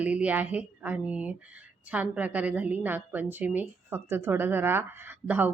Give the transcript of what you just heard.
आलेली आहे आणि छान प्रकारे झाली नागपंचमी. फक्त थोडं जरा धाव.